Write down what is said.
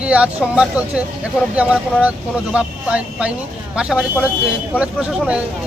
আজ সোমবার চলছে, এখন অবধি আমরা কোনো জবাব পাইনি। পাশাপাশি কলেজ প্রশাসন।